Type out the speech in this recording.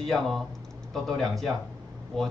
一样哦，多多两下，我。